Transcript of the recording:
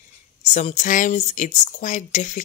Sometimes it's quite difficult.